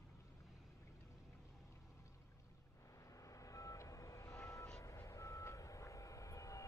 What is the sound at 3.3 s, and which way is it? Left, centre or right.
Vehicle, left.